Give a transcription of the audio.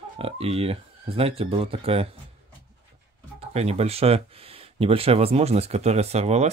И, знаете, была такая небольшая возможность, которая сорвалась.